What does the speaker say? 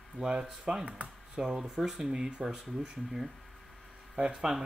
Let's find that. So the first thing we need for our solution here, I have to find